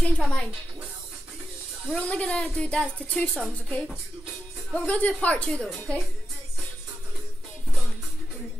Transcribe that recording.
Change my mind. We're only gonna do dance to two songs, okay? But we're gonna do a part two though, okay?